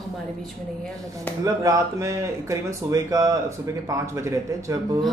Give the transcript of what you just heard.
हमारे बीच में नहीं है, अल्लाह ताला। मतलब रात में करीबन सुबह के 5 बज रहे थे जब।